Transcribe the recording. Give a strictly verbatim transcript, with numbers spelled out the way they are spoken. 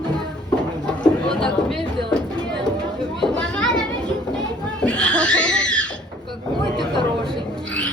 Вот так умеешь делать? Нет, не умеешь. Какой ты хорошенький.